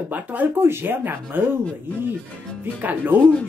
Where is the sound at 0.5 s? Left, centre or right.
Right.